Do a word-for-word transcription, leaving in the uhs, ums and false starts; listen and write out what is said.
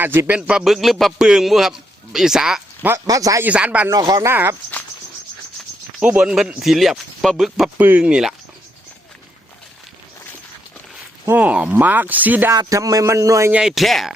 อาจสิเป็นปลาบึกหรือปลาปึงบุครับ อีสานภาภาษาอีสานบ้านนอกของหน้าครับ ผู้บนเพิ่นสิเรียกปลาบึกปลาปึงนี่แหละ ฮ่อมากสีดาทำไมมันหน่วยใหญ่แท้